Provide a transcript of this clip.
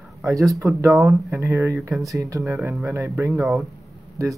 I just put down, and here you can see internet, and when I bring out this.